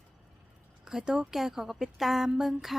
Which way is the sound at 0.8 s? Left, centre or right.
Centre.